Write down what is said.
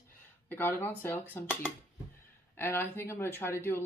I got it on sale because I'm cheap. And I think I'm going to try to do a